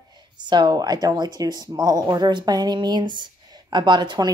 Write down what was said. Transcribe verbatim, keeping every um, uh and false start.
So I don't like to do small orders by any means. I bought a twenty.